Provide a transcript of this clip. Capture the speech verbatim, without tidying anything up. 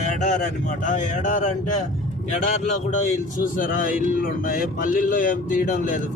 ఎడారి అనమాట. ఎడారి అంటే ఎడారిలో కూడా ఇల్లు చూసారా, ఇల్లు ఉన్నాయి. పల్లెల్లో ఏం తీయడం లేదు.